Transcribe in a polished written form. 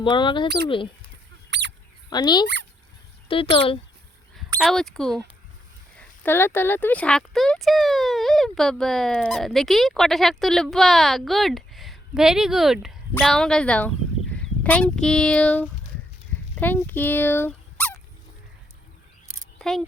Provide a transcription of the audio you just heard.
বড় মার কাছে তুলবি? অনি, তুই তোল। বুচকু, তোলো তোলো, তুমি শাক তুলছো? বাবা, দেখি কটা শাক তুললে। বাহ, good, very good. দাও আমার কাছে দাও। Thank you, thank you, thank.